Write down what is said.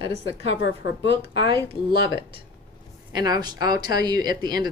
That is the cover of her book. I love it. And I'll tell you at the end of